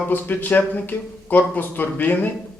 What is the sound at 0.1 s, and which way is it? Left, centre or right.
Speech, left.